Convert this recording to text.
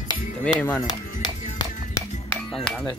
También, hermano. Tan grandes.